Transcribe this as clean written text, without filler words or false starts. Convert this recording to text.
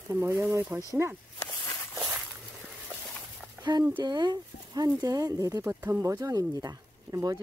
모종을 보시면 현재 레드버튼 모종입니다.